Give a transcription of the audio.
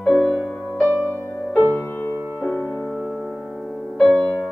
(no speech)